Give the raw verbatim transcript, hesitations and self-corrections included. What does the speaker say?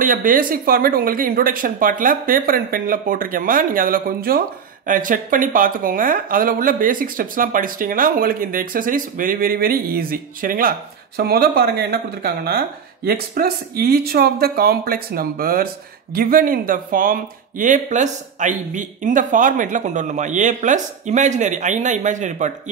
Basic format உங்களுக்கு introduction பார்ட்டில் paper and பென்னில் போட்டிருக்கேம்மா. நீங்கள் அதில் கொஞ்சம் செக் பண்ணி பார்த்துக்கோங்க. அதில் உள்ள பேசிக் ஸ்டெப்ஸ்லாம் படிச்சிட்டிங்கன்னா உங்களுக்கு இந்த exercise very very very easy, சரிங்களா? ஸோ மொதல் பாருங்கள் என்ன கொடுத்துருக்காங்கன்னா, express each of the complex numbers given in the form a plus ib. இந்த ஃபார்மேட்டில் கொண்டு வரணுமா? ஏ plus imaginary, Aina imaginary part.